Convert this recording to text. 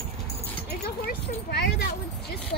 There's a horse from Breyer that looks just like.